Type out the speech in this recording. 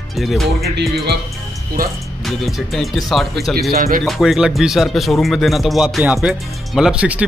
ये देखो 4K TV होगा पूरा, ये देख सकते हैं 2160 पे चल रही है। आपको 1,20,000 पे शोरूम में देना तो वो आपके यहाँ पे मतलब 60।